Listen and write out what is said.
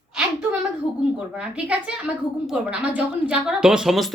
একদম আমাকে হুকুম করবো না, ঠিক আছে? আমাকে হুকুম করবো না, আমার যখন যা করা। তোমার সমস্ত।